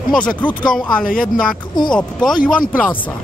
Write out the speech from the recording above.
Może krótką, ale jednak u Oppo i OnePlusa.